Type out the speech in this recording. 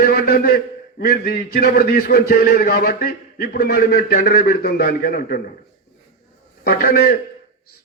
ఏమంటుంది, మీరు ఇచ్చినప్పుడు తీసుకొని చేయలేదు కాబట్టి ఇప్పుడు మళ్ళీ మేము టెండరే పెడతాం దానికని అంటున్నాడు. అట్లనే.